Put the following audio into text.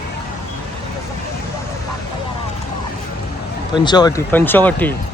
Panchavati, Panchavati.